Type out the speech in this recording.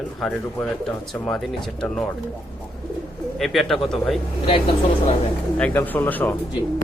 হাড়ের উপর একটা হচ্ছে মাদি, নিচেরটা নর। এই পেয়ারটা কত ভাই? এটা একদম 1600 টাকা। একদম 1600। জি।